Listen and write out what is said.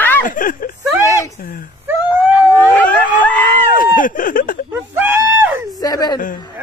6, 7.